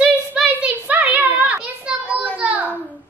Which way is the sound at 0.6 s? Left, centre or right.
Right.